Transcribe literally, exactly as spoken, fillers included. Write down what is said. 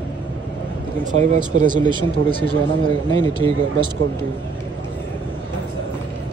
लेकिन five x पर resolution थोड़ी सी जो है ना मेरे, नहीं नहीं ठीक है, बेस्ट क्वालिटी है।